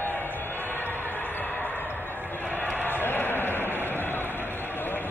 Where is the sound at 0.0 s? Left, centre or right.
Left.